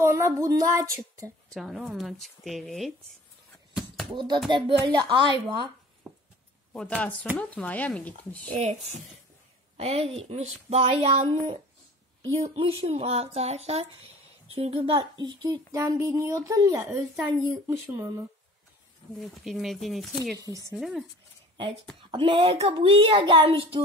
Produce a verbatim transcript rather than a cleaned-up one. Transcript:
Sonra bunlar çıktı. Sonra onlar çıktı, evet. Burada da böyle ay var. O da astronot mu? Ay'a mı gitmiş? Evet. Ay'a gitmiş. Bayrağını yırtmışım arkadaşlar. Çünkü ben üstünden biniyordum ya. O yüzden yırtmışım onu. Evet, bilmediğin için yırtmışsın değil mi? Evet. Amerika buraya gelmişti.